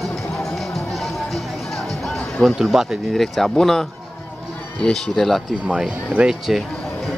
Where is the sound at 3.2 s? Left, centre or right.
Centre.